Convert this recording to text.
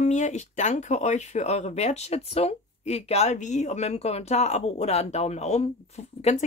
Mir. Ich danke euch für eure Wertschätzung, egal wie, ob mit einem Kommentar, Abo oder einen Daumen nach oben. Ganz